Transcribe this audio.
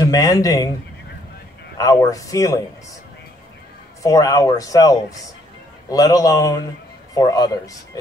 Demanding our feelings for ourselves, let alone for others.